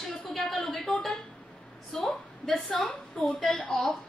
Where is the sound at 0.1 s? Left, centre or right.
Centre.